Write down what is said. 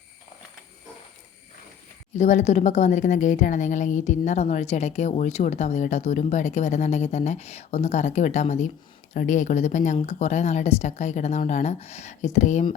ഇതുപോലെ തുരുമ്പൊക്കെ വന്നിരിക്കുന്ന ഗേറ്റാണ് നിങ്ങൾ ഈ ടിന്നർ ഒന്ന് ഒഴിച്ച് ഇടയ്ക്ക് ഒഴിച്ചു കൊടുത്താൽ മതി കേട്ടോ. തുരുമ്പ് ഇടയ്ക്ക് വരുന്നുണ്ടെങ്കിൽ തന്നെ ഒന്ന് കറക്കി വിട്ടാൽ മതി, റെഡി ആയിക്കോളും. ഇതിപ്പം ഞങ്ങൾക്ക് കുറേ നാളായിട്ട് സ്റ്റക്കായി കിടന്നുകൊണ്ടാണ് ഇത്രയും.